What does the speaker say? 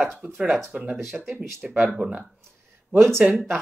রাজপুত্র রাজকন্যাদের সাথে মিশতে পারবো না। বলছেন।